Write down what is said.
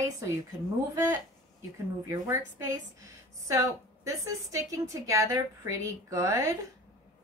So you can move it, you can move your workspace. So this is sticking together pretty good.